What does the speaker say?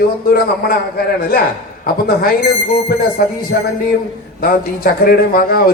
തിരുവനന്തപുരം നമ്മുടെ ആൾക്കാരാണ് അല്ലേ? അപ്പൊ ഹൈനസ് ഗ്രൂപ്പിന്റെ സതീഷ് അണ്ണന്റെയും ഈ ചക്കരയുടെയും വക.